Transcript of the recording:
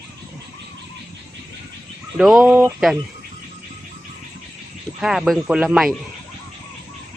ดกจ้ะนี่ สิพาเบิ่งผลไม้